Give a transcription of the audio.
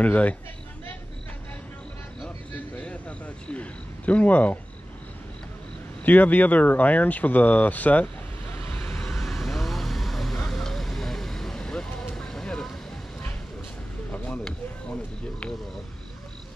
Today? Not too bad. How about you? Doing well. Do you have the other irons for the set? No. I wanted to get rid of.